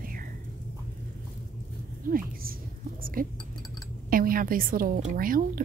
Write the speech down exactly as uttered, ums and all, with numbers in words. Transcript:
There. Nice. Looks good. And we have these little round